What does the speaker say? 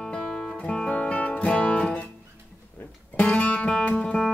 Right?